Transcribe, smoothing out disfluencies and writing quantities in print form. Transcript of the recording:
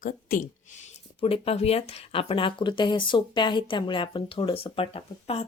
3. पुढे पाहूयात आपण. आकृत्या ह्या सोप्या आहेत, त्यामुळे आपण थोडंसं पटापट पाहतो.